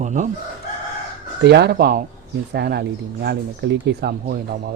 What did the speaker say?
ပေါ့နော်။တရားတစ်ပေါင်ရင်ဆိုင်ရတာလေးတွေများလိမ့်မယ်ကလေးကိစ္စမဟုတ်ရင်တော့ပါ။